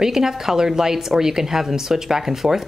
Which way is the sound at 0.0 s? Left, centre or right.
Centre.